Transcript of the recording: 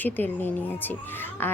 তেল নিয়ে নিয়েছি। আর